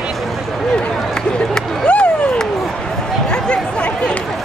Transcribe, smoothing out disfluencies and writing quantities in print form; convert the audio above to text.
Woo! That's exciting.